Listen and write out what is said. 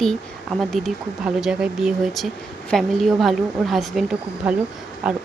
আমার দিদির খুব ভালো জায়গায় বিয়ে হয়েছে, ফ্যামিলিও ভালো, ওর হাজব্যান্ডও খুব ভালো। আর।